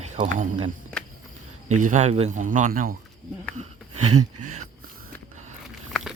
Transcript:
เข้าห้องกัน เดี๋ยวจะพาไปเบิ่งห้องนอนเฮา